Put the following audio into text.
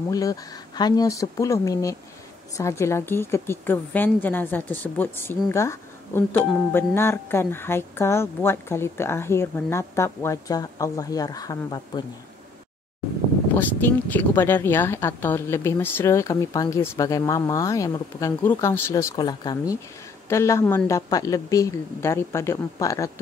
Mula hanya 10 minit sahaja lagi ketika van jenazah tersebut singgah untuk membenarkan Haikal buat kali terakhir menatap wajah Allahyarham bapanya. Posting Cikgu Badariah atau lebih mesra kami panggil sebagai Mama yang merupakan guru kaunselor sekolah kami telah mendapat lebih daripada 400.